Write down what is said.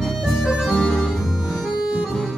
(no speech)